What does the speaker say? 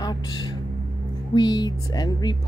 Out weeds and